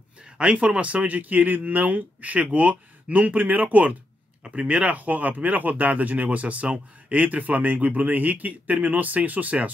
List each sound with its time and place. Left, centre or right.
0.4 s speech: right